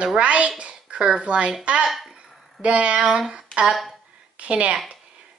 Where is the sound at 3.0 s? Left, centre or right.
Centre.